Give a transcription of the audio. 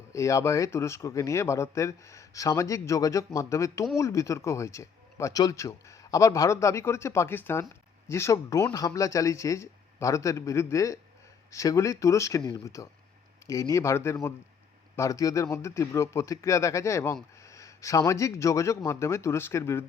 এই আবহে তুরস্ককে নিয়ে ভারতের সামাজিক যোগাযোগ মাধ্যমে তুমুল বিতর্ক হয়েছে বা চলছেও। আবার ভারত দাবি করেছে পাকিস্তান যেসব ড্রোন হামলা চালিয়েছে ভারতের বিরুদ্ধে সেগুলি তুরস্কে নির্মিত। এই নিয়ে ভারতীয়দের মধ্যে তীব্র প্রতিক্রিয়া দেখা যায় এবং সামাজিক যোগাযোগ মাধ্যমে তুরস্কের বিরুদ্ধে।